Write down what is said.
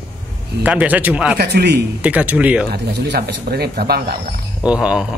Kan biasa Jumat. 3 Juli. 3 Juli ya. Nah, 3 Juli sampai seperti ini berapa enggak? Oh.